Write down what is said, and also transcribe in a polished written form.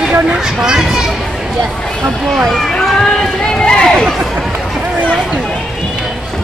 We go next, Barnes? Yes. Oh boy. I like it.